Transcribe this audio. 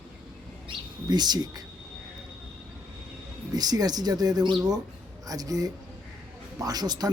বৃশ্চিক রাশি জাতকদের বলবো আজকে বাসস্থান।